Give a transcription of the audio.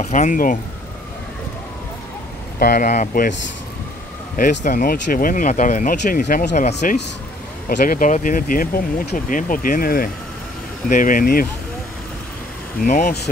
Trabajando para pues esta noche, bueno, en la tarde noche iniciamos a las 6, o sea que todavía tiene tiempo, mucho tiempo tiene de venir. No se